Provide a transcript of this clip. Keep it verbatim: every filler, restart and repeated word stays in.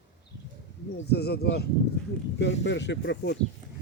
Ну, це за два. Ну, пер- перший проход.